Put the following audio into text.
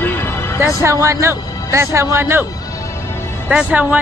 That's how I know. That's how I know. That's how I